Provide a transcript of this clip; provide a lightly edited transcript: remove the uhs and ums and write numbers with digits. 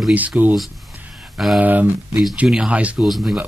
To these schools, these junior high schools and things like.